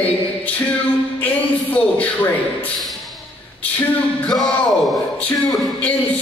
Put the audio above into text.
To infiltrate, to go, to